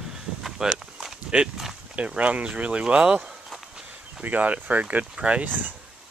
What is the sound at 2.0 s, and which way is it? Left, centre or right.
Speech, right.